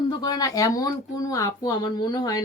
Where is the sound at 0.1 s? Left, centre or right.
Centre.